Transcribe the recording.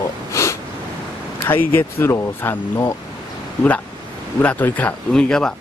海月楼さんの裏というか海側。